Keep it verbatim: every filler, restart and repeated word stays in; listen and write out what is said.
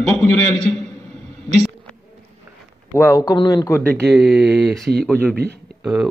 Bokkuñu réalité. Waaw, comme nu ngeen ko déggee ci audio bi.